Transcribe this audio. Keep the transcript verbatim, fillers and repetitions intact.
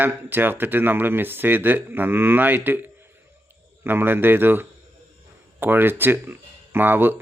ചേർത്തിട്ട് നമ്മൾ മിക്സ് ചെയ്ത് നന്നായിട്ട് നമ്മളെന്ത് ചെയ്തു, കുഴച്ച് മാവ്.